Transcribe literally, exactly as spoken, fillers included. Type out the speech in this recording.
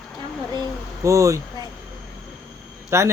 কই? তাই।